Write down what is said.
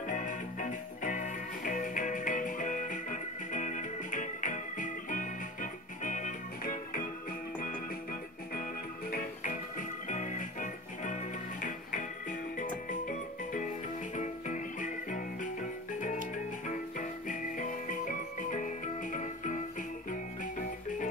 (no speech)